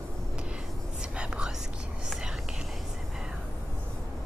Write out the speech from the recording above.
C'est ma brosse qui ne sert qu'à l'ASMR.